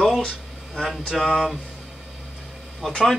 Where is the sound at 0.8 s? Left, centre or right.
Centre.